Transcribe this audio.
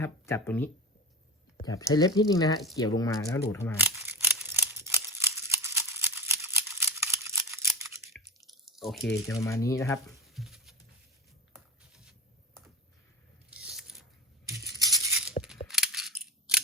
ครับ จับตรงนี้ จับใช้เล็บนิดนึงนะฮะ เกี่ยวลงมาแล้วโหลดเข้ามา โอเค จะประมาณนี้นะครับ